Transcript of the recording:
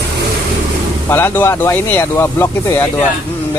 Padahal dua ini ya, dua blok itu ya, dua.